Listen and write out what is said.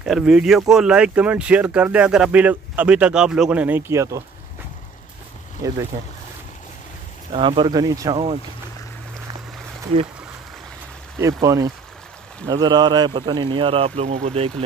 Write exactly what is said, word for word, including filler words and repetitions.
यार वीडियो को like comment share कर दें अगर अभी अभी तक आप लोगों ने नहीं किया तो। ये देखें यहाँ पर घनी छाँव, ये ये पानी नज़र आ रहा है, पता नहीं नहीं आ रहा आप लोगों को, देख लें।